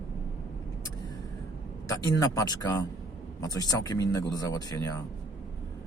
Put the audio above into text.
Ta inna paczka ma coś całkiem innego do załatwienia.